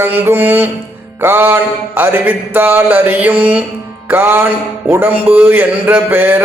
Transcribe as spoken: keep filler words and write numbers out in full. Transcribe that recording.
உறங்கும் கான் அறிவித்தால் அறியும் கான் உடம்பு என்ற பேர.